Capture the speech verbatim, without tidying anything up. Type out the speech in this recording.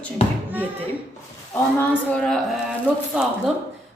Çünkü diyetteyim. Ondan sonra e, lotus aldım.